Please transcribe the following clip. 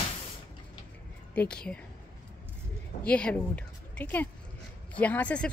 देखिए ये है रोड, ठीक है। यहाँ से सिर्फ।